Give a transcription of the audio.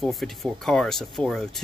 454 car. It's a 402.